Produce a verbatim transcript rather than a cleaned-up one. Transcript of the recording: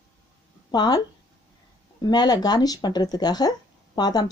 பால், மேலே கார்னிஷ் பண்ணுறதுக்காக பாதாம்.